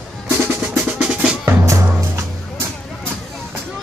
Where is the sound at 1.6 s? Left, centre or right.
Right.